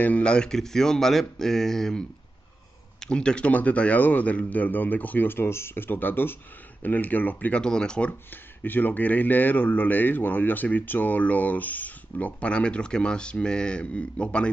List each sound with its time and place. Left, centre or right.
0.0 s speech: left
7.6 s speech: centre
8.6 s speech: left